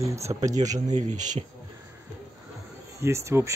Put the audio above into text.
Продаются подержанные вещи. Есть, в общем.